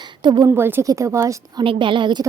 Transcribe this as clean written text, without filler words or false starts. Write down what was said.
তো বোন বলছে খেতে বস, অনেক বেলা হয়ে গেছে।